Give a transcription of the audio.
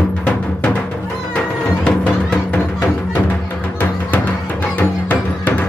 (no speech)